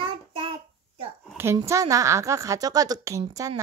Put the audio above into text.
괜찮아. 아가 가져가도 괜찮아.